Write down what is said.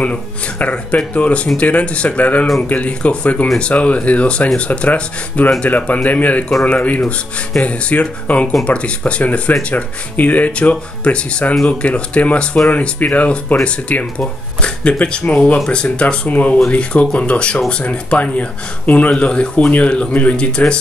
Al respecto, los integrantes aclararon que el disco fue comenzado desde 2 años atrás durante la pandemia de coronavirus, es decir, aún con participación de Fletcher, y de hecho precisando que los temas fueron inspirados por ese tiempo. Depeche Mode va a presentar su nuevo disco con dos shows en España, uno el 2 de junio del 2023.